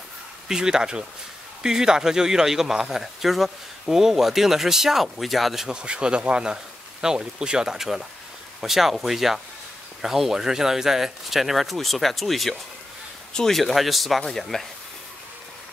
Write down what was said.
必须打车，必须打车就遇到一个麻烦，就是说，如果我订的是下午回家的车的话呢，那我就不需要打车了。我下午回家，然后我是相当于在那边住索菲亚住一宿，住一宿的话就18块钱呗。